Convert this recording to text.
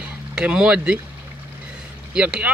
Que muerde. Y aquí.